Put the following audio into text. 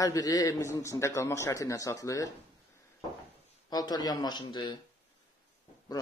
Hər biri evimizin içində qalmaq şərti ilə satılır. Paltar yuyan maşındır.